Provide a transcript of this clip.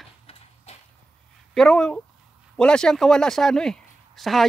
Pero wala siyang kawala sa ano eh, sa hayop.